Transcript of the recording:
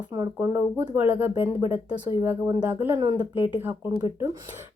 ಮಾಡಿಕೊಂಡು ಉಗುದ್ ಒಳಗೆ ಬೆಂದು ಬಿಡುತ್ತೆ. ಸೊ ಇವಾಗ ಒಂದು ಅಗಲನ ಒಂದು ಪ್ಲೇಟಿಗೆ ಹಾಕ್ಕೊಂಡ್ಬಿಟ್ಟು.